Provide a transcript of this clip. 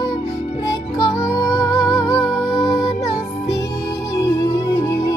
Reconocí.